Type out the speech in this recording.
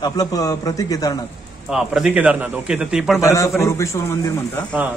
आपलं प्रतीक केदारनाथ. हा, प्रतीक केदारनाथ. ओके, तर ते पण बऱ्याच लोकांनी स्वरूपेश्वर मंदिर म्हणतात. हा.